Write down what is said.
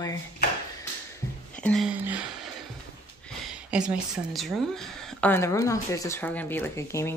And then is my son's room. Oh, and the room downstairs is probably gonna be like a gaming